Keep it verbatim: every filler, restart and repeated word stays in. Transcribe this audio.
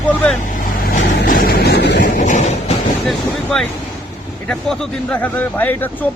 বলবেন যে শফিক ভাই, এটা কতদিন রাখা যাবে? ভাই, এটা।